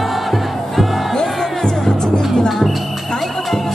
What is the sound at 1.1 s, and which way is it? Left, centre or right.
Music, centre.